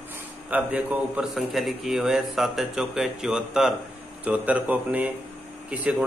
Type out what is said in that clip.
अब देखो ऊपर संख्या लिखी हुई है 7 चौके 74, 74 को अपने किसे गुणा।